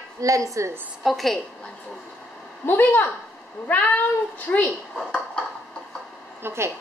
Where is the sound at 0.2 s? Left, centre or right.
Right.